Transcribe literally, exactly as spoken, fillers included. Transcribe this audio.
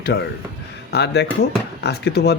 আর দেখো, আজকে তোমাদের।